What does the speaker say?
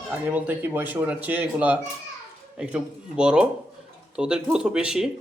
আগে বলতে কি বয়সে ওটার চেয়ে এগুলা একটু বড়, তো ওদের গ্রোথও বেশি।